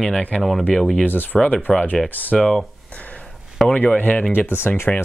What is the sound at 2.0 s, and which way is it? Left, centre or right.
Speech, left.